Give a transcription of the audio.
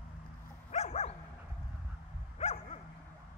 (no speech)